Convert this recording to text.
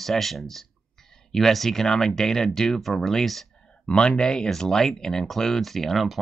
Sessions. U.S. economic data due for release Monday is light and includes the unemployment.